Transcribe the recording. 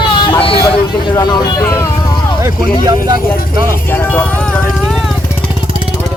মাসির বাড়ির উদ্দেশ্যে রওনা হচ্ছে। ধীরে ধীরে এগিয়ে যাচ্ছে। যারা দর্শন করেননি। আমাদের।